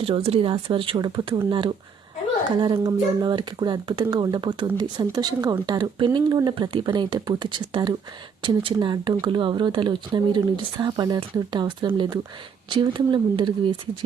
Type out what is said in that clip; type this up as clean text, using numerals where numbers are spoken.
రోజులు ఈ రాశి వారు చూడబోతూ ఉన్నారు. కళారంగంలో ఉన్న వారికి కూడా అద్భుతంగా ఉండబోతుంది. సంతోషంగా ఉంటారు. పెండింగ్లో ఉన్న ప్రతి పని అయితే పూర్తి చేస్తారు. చిన్న చిన్న అడ్డంకులు, అవరోధాలు వచ్చినా మీరు నిరుత్సాహపడాల్సిన అవసరం లేదు. జీవితంలో ముందడుగు వేసి.